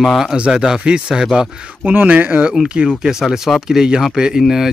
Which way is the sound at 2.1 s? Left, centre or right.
Right.